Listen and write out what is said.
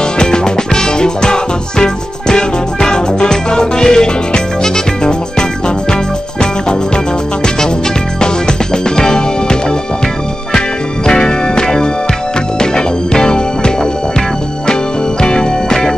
You are the $6 billion girl for me.